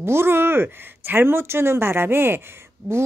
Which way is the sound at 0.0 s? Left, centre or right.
Right.